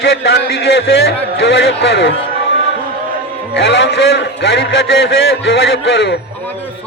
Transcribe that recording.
ডান দিকে এসে যোগাযোগ করো, অ্যালাউন্সের গাড়ির কাছে এসে যোগাযোগ করো। আমাদের।